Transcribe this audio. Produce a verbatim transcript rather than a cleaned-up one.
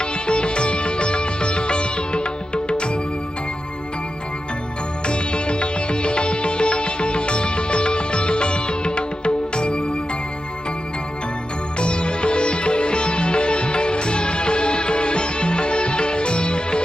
(no speech)